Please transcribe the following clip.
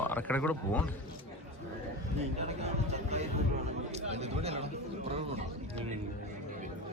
പാറക്കട കൂടെ പോകണ്ട.